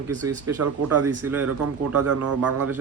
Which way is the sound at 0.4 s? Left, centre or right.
Right.